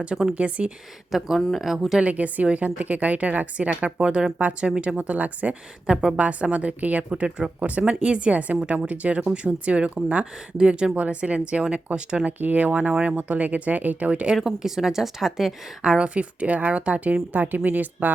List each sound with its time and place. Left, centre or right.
0.3 s a woman's voice: right
1.1 s a woman's voice: centre
2.0 s a woman's voice: right
7.6 s a woman's voice: right
14.3 s a woman's voice: centre
15.8 s a woman's voice: right